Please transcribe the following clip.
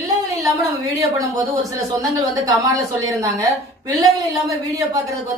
பிள்ளைகள் இல்லாம நம்ம வீடியோ பண்ணும்போது ஒரு சில சொந்தங்கள் வந்து கமாண்ட்ல சொல்லியிருந்தாங்க, பிள்ளைகள் இல்லாம வீடியோ பாக்குறதுக்கு வந்து.